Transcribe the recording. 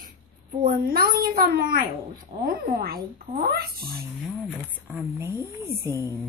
For millions of miles. Oh my gosh. I know, that's amazing.